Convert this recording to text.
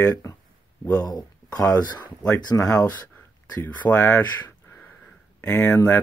It will cause lights in the house to flash, and